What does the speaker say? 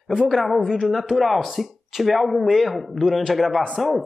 Eu vou gravar um vídeo natural. Se tiver algum erro durante a gravação,